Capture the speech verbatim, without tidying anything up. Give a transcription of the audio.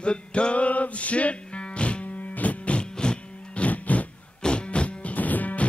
The dove shit.